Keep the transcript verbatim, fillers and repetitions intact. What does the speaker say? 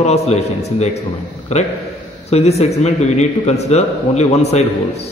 Oscillations in the experiment, correct? So in this experiment we need to consider only one side holes.